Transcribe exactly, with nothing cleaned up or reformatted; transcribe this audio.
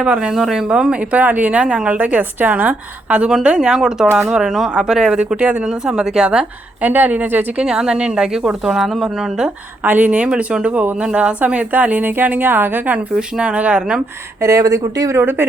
പറഞ്ഞതെന്ന് പറയുമ്പം ഇപ്പോൾ അലീന ഞങ്ങളുടെ ഗസ്റ്റാണ്, അതുകൊണ്ട് ഞാൻ കൊടുത്തോളാമെന്ന് പറയുന്നു. അപ്പോൾ രേവതിക്കുട്ടി അതിനൊന്നും സമ്മതിക്കാതെ എന്റെ അലീന ചേച്ചിക്ക് ഞാൻ തന്നെ ഉണ്ടാക്കി കൊടുത്തോളാമെന്ന് പറഞ്ഞുകൊണ്ട് അലീനയും വിളിച്ചുകൊണ്ട് പോകുന്നുണ്ട്. ആ സമയത്ത് അലീനയ്ക്കാണെങ്കിൽ ആകെ കൺഫ്യൂഷനാണ്. കാരണം രേവതിക്കുട്ടി ഇവരോട്.